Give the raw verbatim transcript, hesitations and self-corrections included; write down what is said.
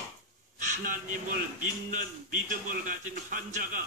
하나님을 믿는 믿음을 가진 환자가.